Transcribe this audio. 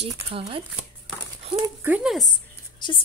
Card. Oh my goodness! Just